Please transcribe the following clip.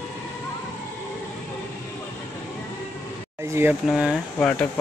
ये अपना है वाटर।